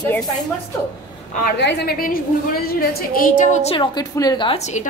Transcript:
Climbers তো। আর guys আমি একটা জিনিস ভুল বলেছি, সেটা হচ্ছে এইটা হচ্ছে রকেট ফুলের গাছ। এটা।